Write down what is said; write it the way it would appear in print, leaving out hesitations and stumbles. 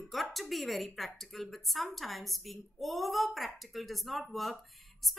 You've got to be very practical, but sometimes being over practical does not work, especially.